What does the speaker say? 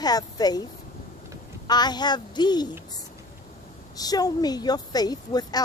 Have faith, I have deeds. Show me your faith without.